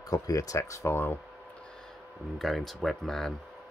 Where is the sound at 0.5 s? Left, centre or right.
Left.